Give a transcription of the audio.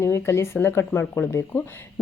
ನೀವು ಈ ಕಲೀಸನ್ನು ಕಟ್ ಮಾಡ್ಕೊಳ್ಬೇಕು.